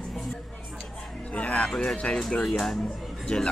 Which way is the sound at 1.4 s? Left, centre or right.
Left.